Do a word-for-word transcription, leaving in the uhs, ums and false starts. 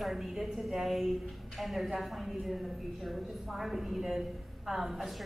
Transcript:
Are needed today, and they're definitely needed in the future, which is why we needed um, a